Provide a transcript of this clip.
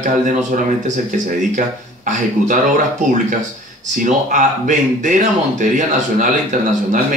Alcalde no solamente es el que se dedica a ejecutar obras públicas, sino a vender a Montería nacional e internacionalmente.